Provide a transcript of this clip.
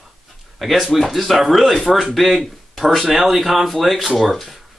I guess this is our really first big personality conflicts or